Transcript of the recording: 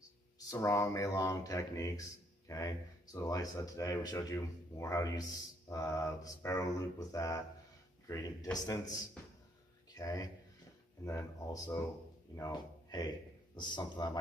Sarong Melong techniques, okay? So like I said today, we showed you more how to use the sparrow loop with that, creating distance, okay? And then also, you know, hey, this is something that might